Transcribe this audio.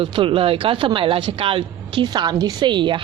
สุดๆเลย ก็สมัยรัชกาลที่ 3 ที่ 4อะ